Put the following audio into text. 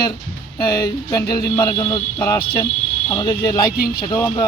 এই প্যান্ডেল নির্মাণের জন্য তারা আসছেন। আমাদের যে লাইটিং সেটাও আমরা।